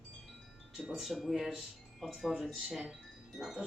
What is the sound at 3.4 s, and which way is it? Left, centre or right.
Speech, centre.